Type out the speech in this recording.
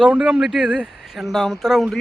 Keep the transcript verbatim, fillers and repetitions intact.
Round complete ചെയ്ത് രണ്ടാമത്തെ റൗണ്ടിൽ.